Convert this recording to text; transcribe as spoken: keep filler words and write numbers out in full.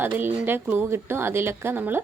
അതിന്റെ ക്ലൂ കിട്ടും. അതിലൊക്കെ നമ്മൾ.